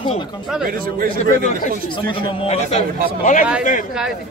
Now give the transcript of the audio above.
Where is it written in the Constitution? Some of them are more. Guys,